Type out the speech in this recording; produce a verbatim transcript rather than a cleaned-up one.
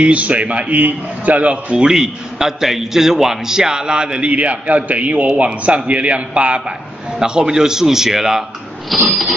水嘛，一叫做浮力，那等于就是往下拉的力量，要等于我往上提的力量八百，那后面就是数学了。